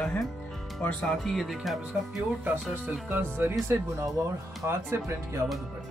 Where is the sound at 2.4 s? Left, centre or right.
Right.